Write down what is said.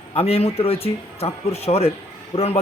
আমি এই মুহূর্তে রয়েছি চাঁদপুর শহরের পুরান।